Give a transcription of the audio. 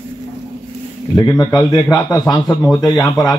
लेकिन मैं कल देख रहा था सांसद महोदय यहां पर।